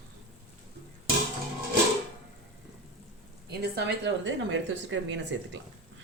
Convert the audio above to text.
இந்த சமயத்தில் வந்து நம்ம எடுத்து வச்சுருக்கிற மீனை சேர்த்துக்கலாம்.